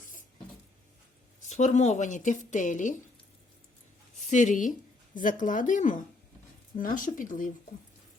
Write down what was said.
Сформовані тефтелі, сирі, закладуємо в нашу підливку.